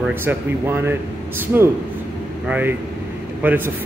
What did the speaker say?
Except we want it smooth, right? But it's a